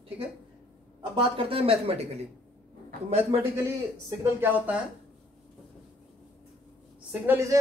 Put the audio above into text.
ठीक है, अब बात करते हैं मैथमेटिकली। तो मैथमेटिकली सिग्नल क्या होता है? Signal is a